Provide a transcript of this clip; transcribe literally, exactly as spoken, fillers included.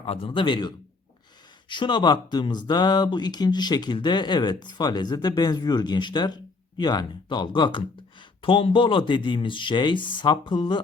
Adını da veriyordum. Şuna baktığımızda bu ikinci şekilde evet faleze de benziyor gençler. Yani dalga akıntı. Tombolo dediğimiz şey saplı.